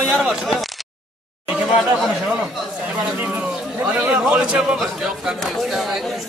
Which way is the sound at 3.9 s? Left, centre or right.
Centre.